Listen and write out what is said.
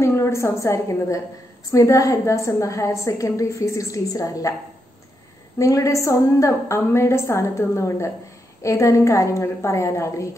നിങ്ങളോട് സംസാരിക്കുന്നത് സ്മിത ഹരിദാസ് എന്ന higher secondary physics teacher അല്ല. നിങ്ങളുടെ സ്വന്തം അമ്മയുടെ സ്ഥാനത്ത് നിന്നുകൊണ്ട് ഏതാനും കാര്യങ്ങൾ പറയാൻ ആഗ്രഹിക്കുന്നു.